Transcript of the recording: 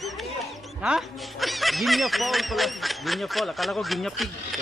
Ha? Guinea fowl pala. Guinea fowl. Akala ko guinea pig.